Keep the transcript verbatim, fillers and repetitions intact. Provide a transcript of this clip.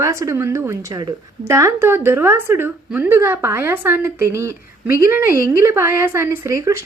దుర్వాసుడు ముందు ఉంచాడు. దాంతో దుర్వాసుడు ముందుగా పాయాసాన్ని తిని మిగిలిన ఎంగిలి పాయాసాన్ని శ్రీకృష్ణుడు.